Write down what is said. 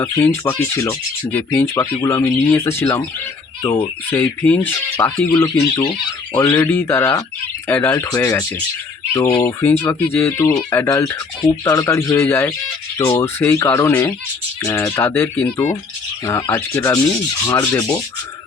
Finch পাখি ছিল, যে ফিঞ্চ পাখিগুলো আমি নিয়ে এসেছিলাম, তো সেই ফিঞ্চ পাখিগুলো কিন্তু অলরেডি তারা অ্যাডাল্ট হয়ে গেছে। তো ফিঞ্চ পাখি যেহেতু অ্যাডাল্ট খুব তাড়াতাড়ি হয়ে যায়, তো সেই কারণে তাদের কিন্তু আজকের আমি ভাঁড় দেব।